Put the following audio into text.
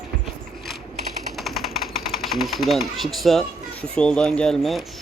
Şimdi şuradan çıksa şu soldan gelme.